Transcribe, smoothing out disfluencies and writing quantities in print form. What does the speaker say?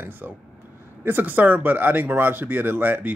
So it's a concern, but I think Murata should be able to be